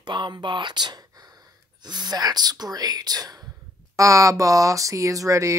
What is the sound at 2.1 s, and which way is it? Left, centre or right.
Speech, right.